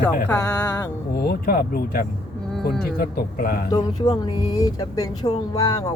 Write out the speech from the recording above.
สองข้าง โอ้ชอบดูจัง คนที่เขาตกปลา ตรงช่วงนี้จะเป็นช่วงว่าง